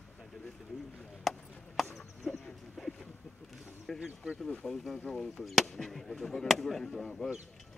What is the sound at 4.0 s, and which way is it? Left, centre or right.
Speech, centre.